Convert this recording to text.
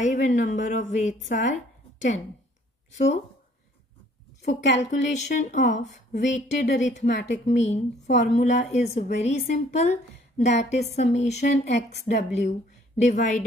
And number of weights are 10. So for calculation of weighted arithmetic mean, formula is very simple, that is summation xw divided.